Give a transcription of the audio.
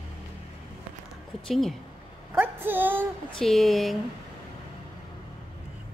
Kucing ya? Kucing. Kucing.